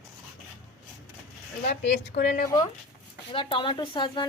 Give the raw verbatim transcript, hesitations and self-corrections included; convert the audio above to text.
এবার পেস্ট করে নেব। এবার টমেটো সস।